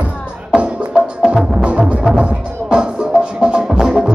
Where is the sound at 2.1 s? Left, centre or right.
Centre.